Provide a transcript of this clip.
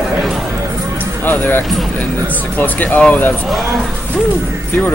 Oh, they're actually, and it's a close game. Oh, that was. If you were.